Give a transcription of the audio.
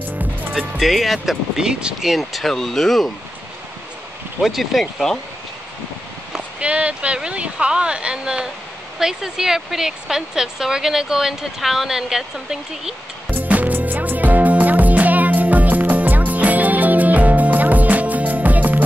A day at the beach in Tulum. What'd you think, Phil? It's good, but really hot, and the places here are pretty expensive, so we're gonna go into town and get something to eat.